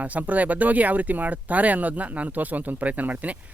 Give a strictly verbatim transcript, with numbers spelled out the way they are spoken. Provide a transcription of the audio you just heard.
ಸಂಪ್ರದಾಯಬದ್ಧವಾಗಿ ಯಾವ ರೀತಿ ಮಾಡ್ತಾರೆ ಅನ್ನೋದನ್ನ ನಾನು ತೋರಿಸುವಂಥ ಒಂದು ಪ್ರಯತ್ನ ಮಾಡ್ತೀನಿ.